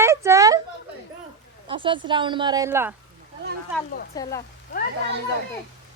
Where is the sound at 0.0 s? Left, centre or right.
Centre.